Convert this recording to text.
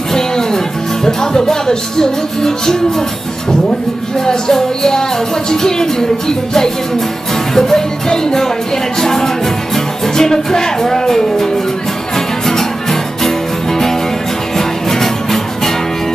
Can. But all the while they're still looking at you, wondering just, oh yeah, what you can do to keep them taking the way that they know and get a job on the Democrat road.